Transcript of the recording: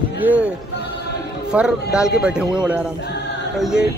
ये फर डाल के बैठे हुए हैं बड़े आराम से। और ये।